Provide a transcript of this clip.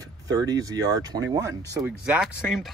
30ZR21. So exact same